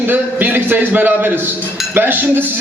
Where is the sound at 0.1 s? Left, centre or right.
Right.